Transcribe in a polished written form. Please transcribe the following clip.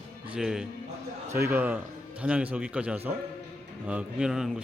이제 저희가 단양에서 여기까지 와서 공연하는.